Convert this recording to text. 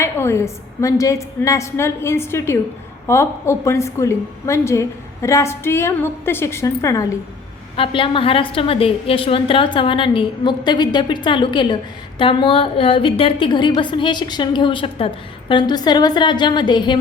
NIOS म्हणजेच National Institute of Open Schooling, म्हणजे राष्ट्रीय मुक्त शिक्षण प्रणाली. आपल्या महाराष्ट्रामध्ये यशवंतराव चव्हाणांनी मुक्त विद्यापीठ चालू केलं, त्यामुळं विद्यार्थी घरी बसून हे शिक्षण घेऊ शकतात, परंतु सर्वच राज्यामध्ये हे.